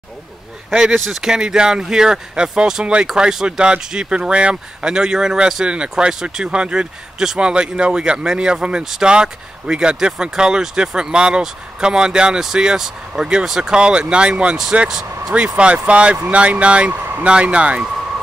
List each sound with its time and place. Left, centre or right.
0.9 s speech: centre
15.3 s speech: centre